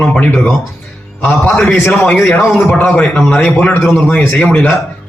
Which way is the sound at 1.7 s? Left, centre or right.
Left.